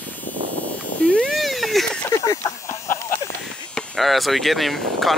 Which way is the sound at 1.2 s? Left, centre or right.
Centre.